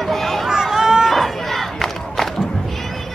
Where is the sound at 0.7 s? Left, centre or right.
Centre.